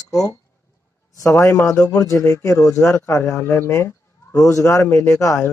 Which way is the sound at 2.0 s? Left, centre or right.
Left.